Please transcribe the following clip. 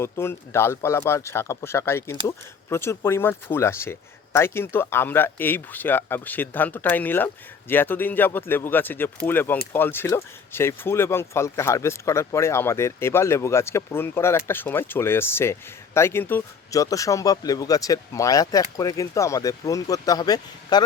নতুন ডালপালা বা শাখা প্রশাখায় কিন্তু প্রচুর পরিমাণ ফুল আসে। তাই কিন্তু আমরা এই সিদ্ধান্তটাই নিলাম যে এতদিন যাবৎ লেবু গাছে যে ফুল এবং ফল ছিল, সেই ফুল এবং ফলকে হারভেস্ট করার পরে আমাদের এবার লেবু গাছকে প্রুন করার একটা সময় চলে এসছে। তাই কিন্তু যত সম্ভব লেবু গাছের মায়া ত্যাগ করে কিন্তু আমাদের প্রুন করতে হবে, কারণ।